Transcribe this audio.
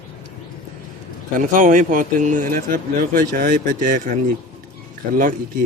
ขันเข้าให้พอตึงมือนะครับ แล้วค่อยใช้ประแจขันอีก ขันล็อกอีกที